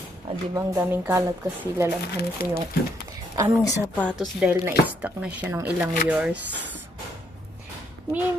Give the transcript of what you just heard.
Ah, di ba ang daming kalat kasi lalabhan ko yung aming sapatos dahil na-stuck na siya ng ilang years. Mimi.